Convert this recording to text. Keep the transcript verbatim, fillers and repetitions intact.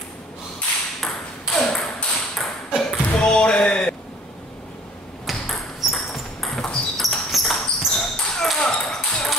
それ。